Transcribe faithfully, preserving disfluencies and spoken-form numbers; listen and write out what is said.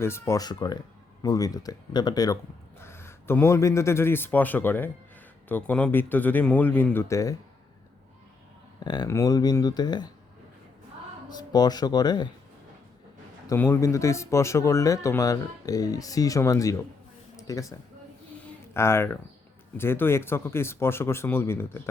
স্পর্শ করে মূল বিন্দুতে, ব্যাপারটা এরকম। তো মূল বিন্দুতে যদি স্পর্শ করে, তো কোনো বৃত্ত যদি মূল বিন্দুতে হ্যাঁ, মূল বিন্দুতে স্পর্শ করে, তো মূল বিন্দুতে স্পর্শ করলে তোমার এই সি সমান জিরো, ঠিক আছে? আর যেহেতু এক্স অক্ষকে স্পর্শ করছে মূল বিন্দুতে।